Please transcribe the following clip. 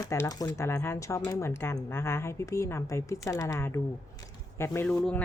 แต่ละคนแต่ละท่านชอบไม่เหมือนกันนะคะ ให้พี่ๆนำไปพิจารณาดู แอดไม่รู้ล่วงหน้า